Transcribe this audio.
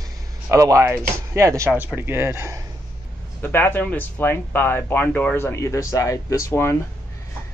Otherwise, yeah, the shower's pretty good. The bathroom is flanked by barn doors on either side. This one.